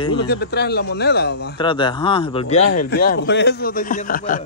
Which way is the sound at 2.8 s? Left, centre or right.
Left.